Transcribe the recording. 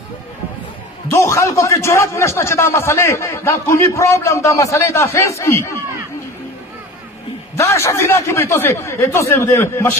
دو خلکو کې جرأت نشته چې دا مسئلې، دا قومي پرابلم، دا مسئلې دا فیس کی۔ دا ښځینه کې به تاسو۔